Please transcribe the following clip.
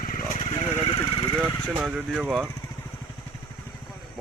রাত্রি হয়ে গেছে, ঠিক বোঝা যাচ্ছে না যদিও বা।